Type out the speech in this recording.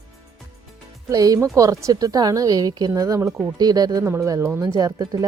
Flame കുറച്ചിട്ടിട്ടാണ് വേവിക്കുന്നത്. നമ്മൾ കൂട്ടിയിടരുത്. നമ്മൾ വെള്ളമൊന്നും ചേർത്തിട്ടില്ല.